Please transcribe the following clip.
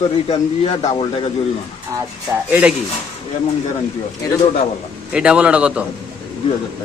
Return দিয়ে double টাকা জরিমানা। আচ্ছা, এটা কি? এমন গ্যারান্টি আছে। এটাও ডাবল। এই ডাবল ওটা কত? 2000 টাকা।